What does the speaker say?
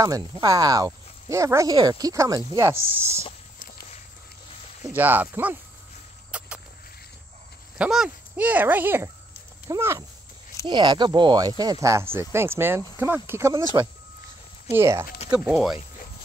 Coming. Wow. Yeah, right here. Keep coming. Yes. Good job. Come on. Come on. Yeah, right here. Come on. Yeah, good boy. Fantastic. Thanks, man. Come on. Keep coming this way. Yeah, good boy.